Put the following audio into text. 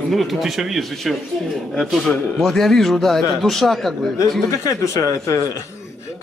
Ну, тут еще, видишь, еще тоже... Вот я вижу, да, это душа как бы. Да, ну, какая душа? Это...